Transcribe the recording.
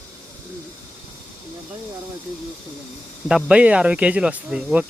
70-60 కేజీలు వస్తుంది. 70-60 కేజీలు వస్తుంది.